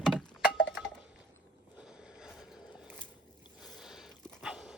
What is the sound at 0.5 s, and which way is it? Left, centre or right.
Wind chime, left.